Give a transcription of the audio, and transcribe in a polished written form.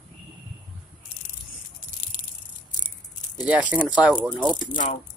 Is he actually gonna fly? Oh, nope. No.